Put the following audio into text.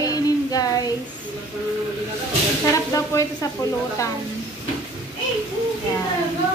Kainin, guys. Sarap daw po ito sa pulutan. Yan.